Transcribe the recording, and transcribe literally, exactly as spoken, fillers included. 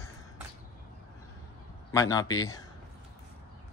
Might not be.